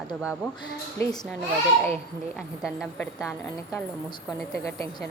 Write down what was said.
బాబు, please నన్ను వదిలేయండి అని దండం పెడతాను అని కళ్ళు మూసుకొని తెగ టెన్షన్.